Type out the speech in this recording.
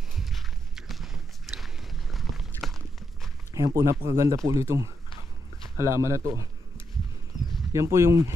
Ayan po, napakaganda po nitong halaman na to. Yan po yung